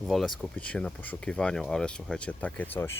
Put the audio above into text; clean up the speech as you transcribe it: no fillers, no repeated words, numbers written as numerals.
Wolę skupić się na poszukiwaniu, ale słuchajcie, takie coś.